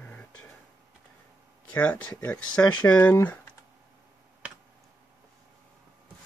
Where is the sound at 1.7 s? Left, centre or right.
Left.